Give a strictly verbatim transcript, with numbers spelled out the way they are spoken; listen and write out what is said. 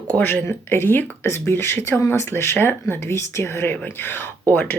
Кожен рік збільшиться у нас лише на двісті гривень. Отже,